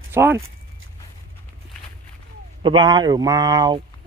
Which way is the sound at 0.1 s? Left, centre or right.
Centre.